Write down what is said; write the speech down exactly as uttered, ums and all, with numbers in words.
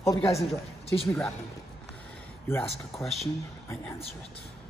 Hope you guys enjoy. Teach me grappling. You ask a question, I answer it.